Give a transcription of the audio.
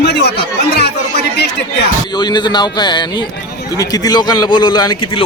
मध्ये होतात 15,000 रुपयाची बेस्ट आहेत त्या. योजनेचं नाव काय आहे आणि तुम्ही किती लोकांना बोलवलं आणि किती लोक?